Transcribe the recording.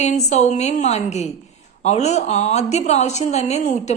300 में मान ഗയി. അവള് ആദ്യ പ്രാവശ്യം തന്നെ 150.